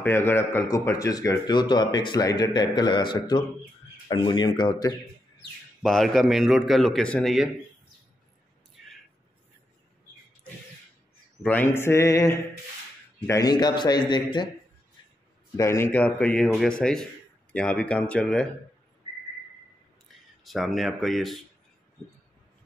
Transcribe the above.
पे अगर आप कल को परचेज करते हो तो आप एक स्लाइडर टाइप का लगा सकते हो, अल्मोनियम का होते। बाहर का मेन रोड का लोकेशन है ये। ड्राइंग से डाइनिंग का आप साइज़ देखते हैं, डाइनिंग का आपका ये हो गया साइज़, यहाँ भी काम चल रहा है। सामने आपका ये।